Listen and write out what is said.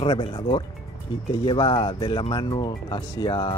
Revelador y te lleva de la mano hacia